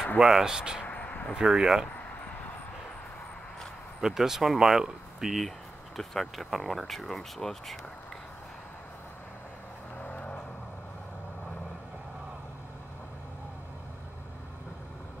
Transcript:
West of here yet, but this one might be defective on one or two of them, so let's check.